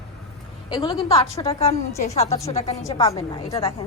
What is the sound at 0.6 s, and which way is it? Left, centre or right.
A woman's voice, centre.